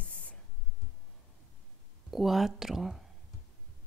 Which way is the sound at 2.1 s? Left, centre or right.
Centre.